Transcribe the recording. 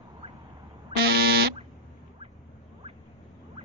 (no speech)